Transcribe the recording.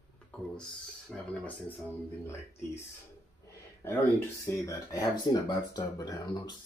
Because I've never seen something like this. I don't need to say that I have seen a bathtub, but I have not.